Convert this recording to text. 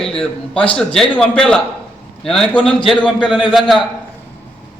First జైలుకి పంపేలా, నేను అనుకున్నాను జైలుకి పంపేయాలనే విధంగా.